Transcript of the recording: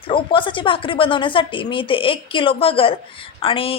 तर उपवासाची भाकरी बनवण्यासाठी मी इथे 1 किलो भगर आणि